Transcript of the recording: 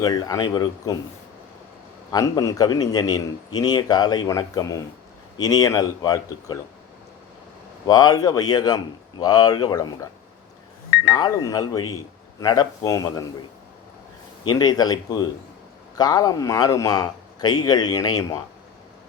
அனைவருக்கும் அன்பன் கவிநெஞ்சனின் இனிய காலை வணக்கமும் இனிய நல் வாழ்த்துக்களும். வாழ்க வையகம், வாழ்க வளமுடன். நாளும் நல்வழி, நடப்போம் அதன் வழி. இன்றைய தலைப்பு: காலம் மாறுமா, கைகள் இணையுமா?